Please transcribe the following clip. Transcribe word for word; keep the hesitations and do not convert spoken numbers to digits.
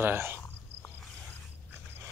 रहा है।